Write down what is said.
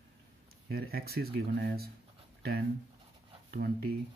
Here x is given as 10, 20,